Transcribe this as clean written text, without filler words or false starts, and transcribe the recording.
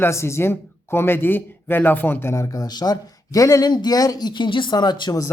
Klasizm, komedi ve La Fontaine arkadaşlar. Gelelim diğer ikinci sanatçımıza.